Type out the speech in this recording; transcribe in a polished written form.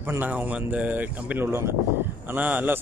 பண்ணாங்க அவங்க அந்த கம்பெனியில் உள்ளவங்க. ஆனால் அல்லாஹ்.